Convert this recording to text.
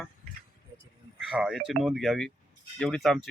हा याची नोंद घ्यावी एवढीच आमची.